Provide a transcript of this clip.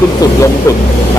ขึ้นสุดลงสุด